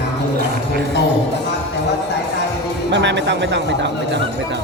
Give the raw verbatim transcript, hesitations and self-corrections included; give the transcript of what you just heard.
โตนะครับแต่ว่าสายตาจะดี ไม่ไม่ไม่ต้องไม่ต้องไม่ต้องไม่ต้องไม่ต้อง.